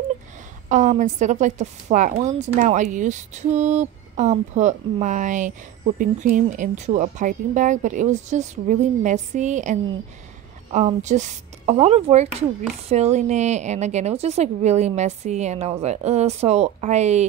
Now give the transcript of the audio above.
instead of like the flat ones. Now I used to put my whipping cream into a piping bag, but it was just really messy and just a lot of work to refilling it, and again it was just like really messy, and I was like, ugh. So I